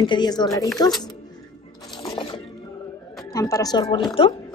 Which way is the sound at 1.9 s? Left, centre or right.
Centre.